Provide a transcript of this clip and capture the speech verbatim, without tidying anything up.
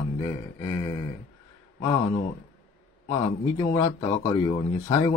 んで、えー、まああの、まあ見てもらったらわかるように、最後